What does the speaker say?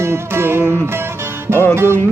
Unuttum. Adın.